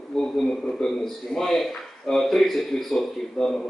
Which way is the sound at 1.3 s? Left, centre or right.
Centre.